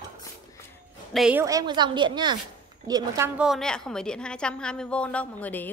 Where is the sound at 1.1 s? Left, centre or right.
Centre.